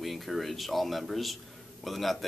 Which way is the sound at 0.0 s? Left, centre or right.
Centre.